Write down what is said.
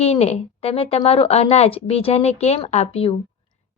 તમે તમારું અનાજ બીજાને કેમ આપ્યું?